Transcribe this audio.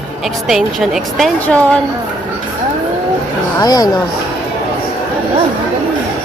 Extension, extension. Ah, ayan oh. Ayan.